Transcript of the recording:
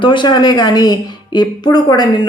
సంతోషాలే కానీ ఎప్పుడు కూడా నిన్ను.